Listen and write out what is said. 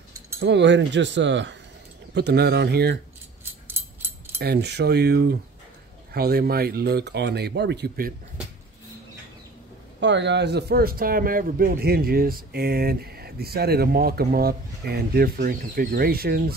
So I'm gonna go ahead and just put the nut on here and show you how they might look on a barbecue pit. All right, guys, the first time I ever built hinges and decided to mock them up in different configurations.